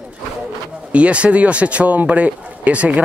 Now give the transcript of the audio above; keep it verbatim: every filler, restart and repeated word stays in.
Y ese Dios hecho hombre, ese gran